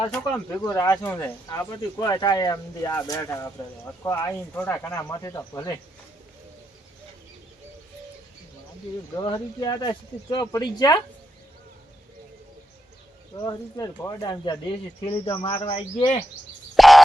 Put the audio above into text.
આ શું કામ ભેગું રાખ્યું છે? આ બધી કોઈ થાય એમ નથી. આ બેઠા આપણે તો હક્કો આવીને થોડા ઘણા મથે તો ભલે. મારી 10 રૂપિયા હતા, સીધી ચો પડી ગયા. 10 રૂપિયા ઘોડા ગયા, દેશી થેલી તો મારવા આવી ગયે.